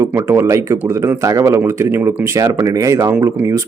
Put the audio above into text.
மட்டும் ஒரு லைக் கொடுத்துட்டு இந்த தகவலை உங்களுக்கு தெரிஞ்சவங்களுக்கும் ஷேர் பண்ணிடுங்க. இது அவங்களுக்கும் யூஸ்.